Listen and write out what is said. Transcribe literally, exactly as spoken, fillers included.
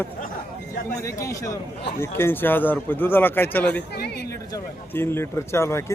किंमत एक्क्याऐंशी हजार. एक्क्याऐंशी हजार रुपये. दुधाला काय चालली? तीन तीन लिटर चालू आहे. तीन लिटर चालू आहे.